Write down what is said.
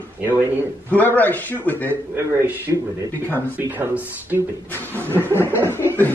You know, it is. Whoever I shoot with it. Whoever I shoot with it becomes stupid.